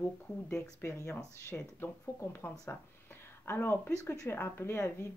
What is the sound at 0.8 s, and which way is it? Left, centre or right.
Speech, left.